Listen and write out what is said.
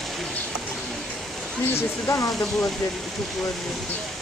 Видишь, и сюда надо было взять теплую одежду.